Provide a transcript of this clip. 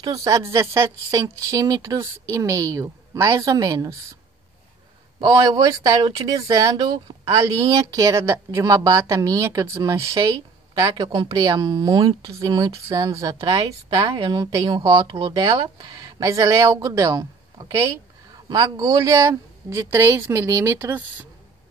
A 17 centímetros e meio, mais ou menos. Bom, eu vou estar utilizando a linha que era de uma bata minha que eu desmanchei, tá? Que eu comprei há muitos e muitos anos atrás, tá? Eu não tenho um rótulo dela, mas ela é algodão, ok? Uma agulha de 3 milímetros.